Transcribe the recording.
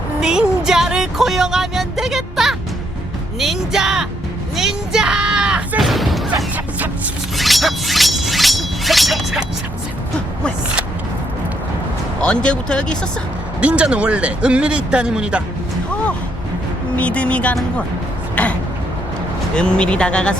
닌자를 고용하면 되겠다. 닌자, 닌자! 언제부터 여기 있었어? 닌자는 원래 은밀히 있다니 문이다. 믿음이 가는군. 은밀히 다가가서.